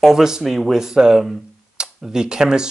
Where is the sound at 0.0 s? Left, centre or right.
Centre.